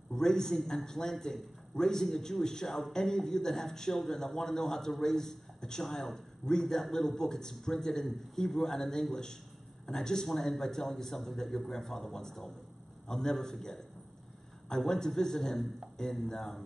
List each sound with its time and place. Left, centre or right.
0.1 s a man's voice: centre
14.9 s a man's voice: centre